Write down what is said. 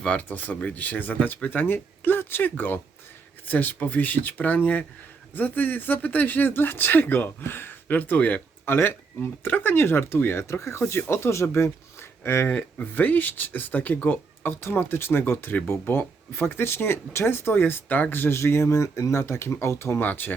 Warto sobie dzisiaj zadać pytanie, dlaczego chcesz powiesić pranie? Zapytaj się, dlaczego. Żartuję, ale trochę nie żartuję. Trochę chodzi o to, żeby wyjść z takiego automatycznego trybu, bo faktycznie często jest tak, że żyjemy na takim automacie.